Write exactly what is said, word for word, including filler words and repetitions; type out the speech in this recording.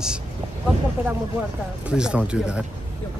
Please don't do that.